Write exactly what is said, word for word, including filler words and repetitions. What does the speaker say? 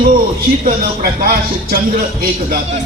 हो शीतल प्रकाश चंद्र एक जात.